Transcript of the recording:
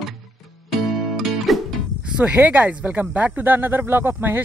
So hey guys, welcome back to the another vlog of Mahesh.